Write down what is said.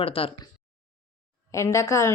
పడతారు. ఎండాకాలం.